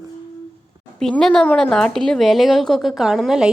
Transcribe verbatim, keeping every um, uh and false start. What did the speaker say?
പിന്നെ നമ്മുടെ നാട്ടിൽ വേലകൾക്കൊക്കെ കാണുന്ന ലൈറ്റ്.